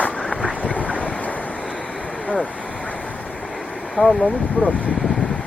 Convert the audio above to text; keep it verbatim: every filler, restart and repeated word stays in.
Evet. Tarlamız burası.